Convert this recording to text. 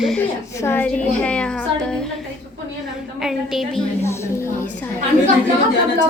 सारी है यहाँ पर, NTPC सारी।